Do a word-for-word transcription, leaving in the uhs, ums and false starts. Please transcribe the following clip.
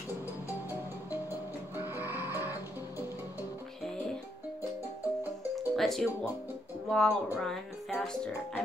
Okay. Lets you wall run faster. I